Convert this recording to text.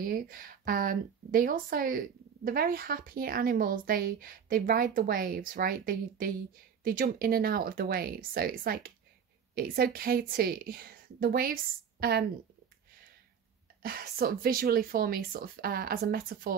you. They're very happy animals. They ride the waves, right? They jump in and out of the waves. So it's like, it's okay to, the waves sort of visually for me, sort of as a metaphor.